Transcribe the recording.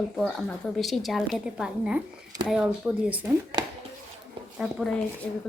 অল্প, আমরা তো বেশি জাল খেতে পারি না, তাই অল্প দিয়েছেন। তারপরে এগুলো।